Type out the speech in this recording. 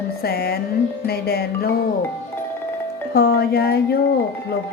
แสนในแดนโลก พอย้ายโยกหลบ